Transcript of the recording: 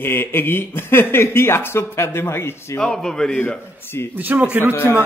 E lì Hacksaw perde malissimo. Oh, poverino. Sì. Diciamo che l'ultima.